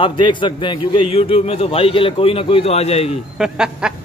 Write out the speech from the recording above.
आप देख सकते हैं, क्योंकि YouTube में तो भाई के लिए कोई ना कोई तो आ जाएगी।